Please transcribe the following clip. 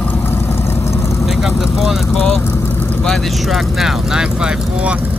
Pick up the phone and call to buy this truck now. 954.